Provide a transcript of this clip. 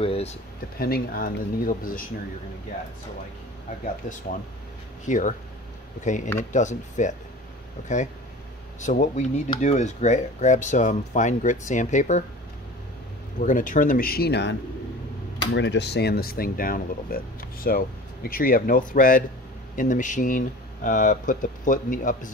Is depending on the needle positioner you're going to get. So like I've got this one here, okay, and it doesn't fit, okay? So what we need to do is grab some fine grit sandpaper. We're going to turn the machine on and we're going to just sand this thing down a little bit. So make sure you have no thread in the machine. Put the foot in the up position.